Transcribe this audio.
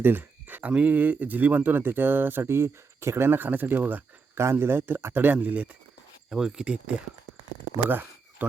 आम्ही झिली बांधतो ना, त्याच्यासाठी खेकड्यांना खाण्यासाठी हे बघा काय आणलेलं आहे, तर आतडे आणलेले आहेत. हे बघा किती आहेत त्या बघा.